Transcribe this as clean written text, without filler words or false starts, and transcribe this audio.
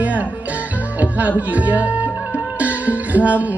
โอ้ข้าผู้หญิงเยอะ คำ